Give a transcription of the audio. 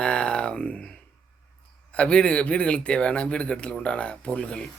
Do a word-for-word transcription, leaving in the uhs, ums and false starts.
வீடு வீடுகளுக்கு தேவையான வீடு கட்டுறதுக்கு உண்டான பொருள்கள்.